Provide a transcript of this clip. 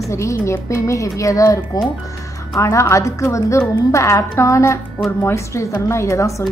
சரி, இங்கே எப்பயுமே ஹெவியாக தான் இருக்கும். ஆனால் அதுக்கு வந்து ரொம்ப ஆப்டான ஒரு மாய்ஸ்சரைசர்னால் இதை தான் சொல்லுவேன்.